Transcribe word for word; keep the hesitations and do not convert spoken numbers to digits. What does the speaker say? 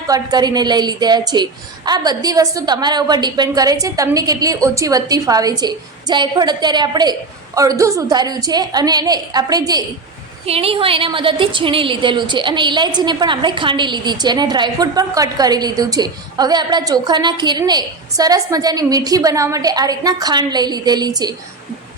Cut કરીને લઈ લીધા છે. આ બધી વસ્તુ તમારા ઉપર ડિપેન્ડ કરે છે, તમને કેટલી ઓછી વધતી ફાવે છે. જાયફળ અત્યારે આપણે અડધું સુધાર્યું છે અને એને આપણે જે છીણી હોય એના મદદથી છીણી લીધેલું છે અને ઇલાયચીને પણ આપણે ખાંડી લીધી છે અને ડ્રાયફ્રૂટ પણ કટ કરી લીધું છે. હવે આપણા ચોખાના ખીરને સરસ મજાની મીઠી બનાવવા માટે આ રીતના ખાંડ લઈ લીધેલી છે.